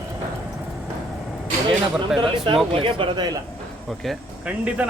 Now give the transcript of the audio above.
ಹೊಗೆನೇ ಬರ್ತಾ ಇಲ್ಲ, ಸ್ಮೋಕ್. ಹೊಗೆ ಬರೋದೇ ಇಲ್ಲ. ಖಂಡಿತ.